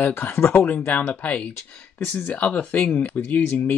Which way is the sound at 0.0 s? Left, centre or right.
Left.